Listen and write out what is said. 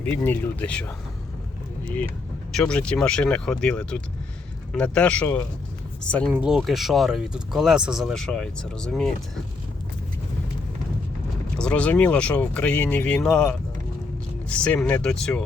Бідні люди, що. І щоб же ті машини ходили? Тут не те, що салінблоки шарові, тут колеса залишаються, розумієте? Зрозуміло, що в країні війна, всім не до цього.